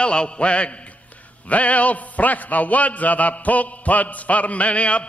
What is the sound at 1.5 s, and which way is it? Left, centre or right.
A man's voice, left.